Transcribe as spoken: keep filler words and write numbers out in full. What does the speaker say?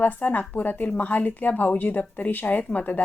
वाजता नागपुरातील महाल इथल्या भाऊजी दप्तरी शाळेत मतदान.